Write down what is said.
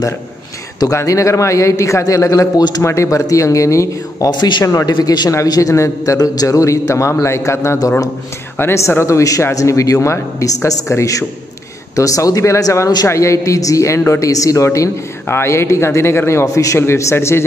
તો ગાંધીનગરમાં આઈઆઈટી ખાતે અલગ અલગ પોસ્ટ માટે ભરતી અંગેની ઓફિશિયલ નોટિફિકેશન આવી છે, જેને જરૂરી તમામ લાયકાતના ધોરણો અને શરતો વિશે આજની વિડીયોમાં ડિસ્કસ કરીશું. તો સૌથી પહેલાં જવાનું છે iitgn.ac.in. આ આઈઆઈટી ગાંધીનગરની ઓફિશિયલ વેબસાઇટ છે.